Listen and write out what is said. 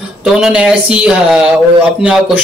तो उन्होंने ऐसी अपने आप को।